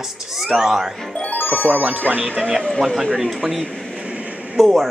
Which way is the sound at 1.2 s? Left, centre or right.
Left.